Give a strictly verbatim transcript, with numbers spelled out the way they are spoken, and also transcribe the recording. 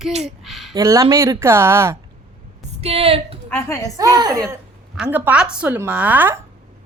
எல்லாமே இருக்கா? ஸ்கேப். ஆஹா, எஸ்கேப் கிடையாது. அங்க பார்த்து சொல்லுமா.